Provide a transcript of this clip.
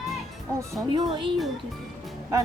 Olsun. Yo, iyi oldu.